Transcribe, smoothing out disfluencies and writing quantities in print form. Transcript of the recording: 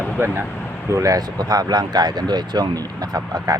เพื่อนๆนะดูแลสุขภาพร่างกายกันด้วยช่วงนี้นะครับ อากาศ